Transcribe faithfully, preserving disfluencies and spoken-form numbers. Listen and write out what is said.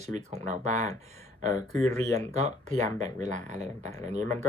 ชีวิตของเราบ้างเออคือเรียนก็พยายามแบ่งเวลาอะไรต่างๆเหล่านี้มันก็